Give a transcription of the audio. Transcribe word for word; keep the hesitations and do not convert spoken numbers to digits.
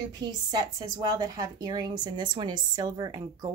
Two-piece sets as well that have earrings, and this one is silver and gold.